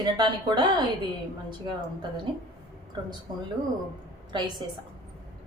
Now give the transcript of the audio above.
తినడానికి కూడా ఇది మంచిగా ఉంటుందని 2 స్పూన్లు రైస్ వేసా.